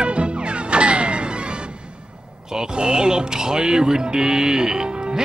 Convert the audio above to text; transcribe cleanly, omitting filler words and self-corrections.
ข้าขอรับใช้วินดี